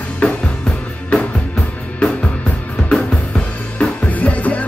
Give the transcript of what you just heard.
Ветер.